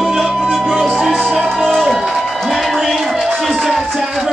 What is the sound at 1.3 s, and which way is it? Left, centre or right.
Music, centre.